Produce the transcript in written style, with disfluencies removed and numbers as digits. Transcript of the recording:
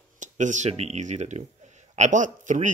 This should be easy to do. I bought 3